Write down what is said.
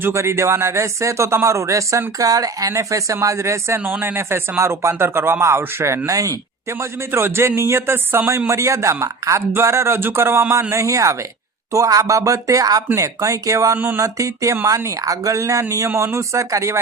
રજૂ કરી દેવાના રહેશે, તો તમારું રેશન કાર્ડ એનએફએસએમાં જ રહેશે, નોન એનએફએસએમાં રૂપાંતર કરવામાં આવશે નહીં. તેમજ મિત્રો, જે નિયત સમય મર્યાદામાં આપ દ્વારા રજૂ કરવામાં નહીં આવે તો આ બાબતે આપને કંઈ કહેવાનું નથી તે માની આગળના નિયમો અનુસાર કાર્યવાહી.